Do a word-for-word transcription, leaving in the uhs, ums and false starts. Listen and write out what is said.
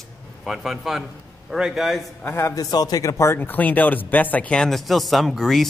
Fun, fun, fun. All right, guys, I have this all taken apart and cleaned out as best I can. There's still some grease.